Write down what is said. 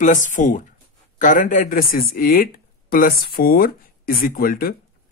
plus 4. Current address is 8 plus 4 is equal to